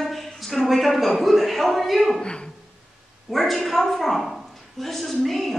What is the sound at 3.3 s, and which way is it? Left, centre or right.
A woman's voice, centre.